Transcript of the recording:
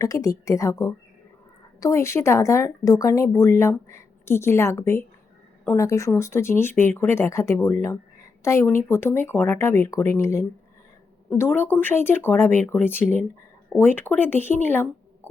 দেখতে থাকো। তো এসে দাদার দোকানে বললাম কী কী লাগবে, ওনাকে সমস্ত জিনিস বের করে দেখাতে বললাম। তাই উনি প্রথমে কড়াটা বের করে নিলেন। দু রকম সাইজের কড়া বের করেছিলেন। ওয়েট করে দেখে নিলাম।